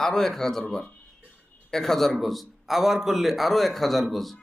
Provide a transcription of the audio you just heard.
আরও 1000 বার, 1000 গজ, আবার করলে আরও 1000 গজ।